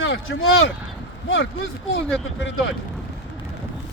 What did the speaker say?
Мягче, Марк! Марк, ну исполни эту передачу.